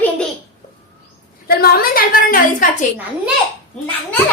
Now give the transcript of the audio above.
అయిపోయింది. అసలు మా మమ్మీని తలపరండి తీసుకొచ్చి. నన్నే నన్నే.